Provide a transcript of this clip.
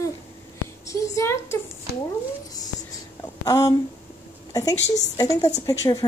He's at the forest? I think that's a picture of her.